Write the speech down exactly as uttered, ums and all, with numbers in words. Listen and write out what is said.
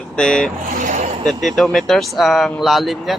thirty, thirty-two meters ang lalim niya.